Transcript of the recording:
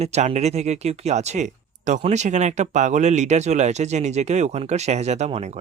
চান্ডেরি থেকে কেউ কি আছে? তখনই সেখানে একটা পাগলের লিডার চলে আসে, যে নিজেকে ওখানকার শাহজাদা মনে করে।